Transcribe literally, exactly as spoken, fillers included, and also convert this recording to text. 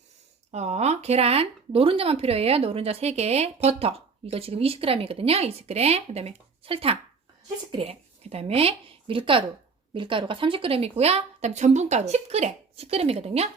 어, 계란 노른자만 필요해요. 노른자 세 개, 버터 이거 지금 이십 그램이거든요. 이십 그램. 그 다음에 설탕 칠십 그램, 그 다음에 밀가루, 밀가루가 삼십 그램이고요. 그 다음에 전분가루 십 그램, 십 그램이거든요.